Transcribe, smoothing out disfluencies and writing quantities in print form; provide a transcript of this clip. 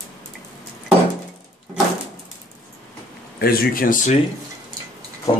As you can see, from